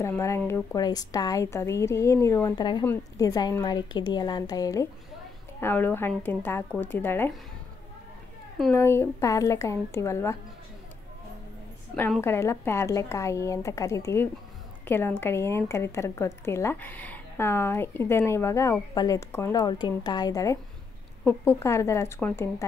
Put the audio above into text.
ಭ್ರಮರಂಗಿಗೂ ಕೂಡ ಇಷ್ಟ ಆಯಿತು. ಅದು ಏನಿದು ಒಂಥರ ಡಿಸೈನ್ ಮಾಡಿಕ್ಕಿದೆಯಲ್ಲ ಅಂತ ಹೇಳಿ ಅವಳು ಹಣ್ಣು ತಿಂತಾ ಕೂತಿದ್ದಾಳೆ. ಇನ್ನು ಈ ಪ್ಯಾರ್ಲೆಕಾಯಿ ಅಂತೀವಲ್ವ, ನಮ್ಮ ಕಡೆ ಎಲ್ಲ ಪ್ಯಾರ್ಲೆಕಾಯಿ ಅಂತ ಕರಿತೀವಿ, ಕೆಲವೊಂದು ಕಡೆ ಏನೇನು ಕರೀತಾರೆ ಗೊತ್ತಿಲ್ಲ. ಇದನ್ನು ಇವಾಗ ಉಪ್ಪಲ್ಲಿ ಎತ್ಕೊಂಡು ಅವಳು ತಿಂತಾ ಇದ್ದಾಳೆ. ಉಪ್ಪು ಖಾರದಲ್ಲಿ ಹಚ್ಕೊಂಡು ತಿಂತಾ.